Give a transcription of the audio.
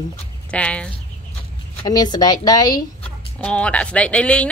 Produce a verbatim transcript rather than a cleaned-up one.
ចា ហើយមានសណ្ដែកដី អូដាក់សណ្ដែកដីលីង។